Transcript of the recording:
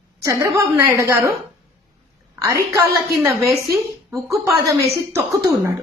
చంద్రబాబు నాయుడు గారు అరికాళ్ల కింద వేసి ఉక్కుపాదం వేసి తొక్కుతూ ఉన్నాడు.